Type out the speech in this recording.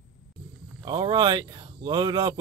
All right, load up.